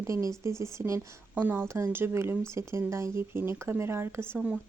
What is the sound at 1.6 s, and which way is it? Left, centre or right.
Speech, right.